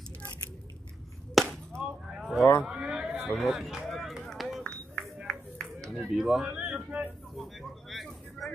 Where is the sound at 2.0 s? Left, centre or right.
Centre.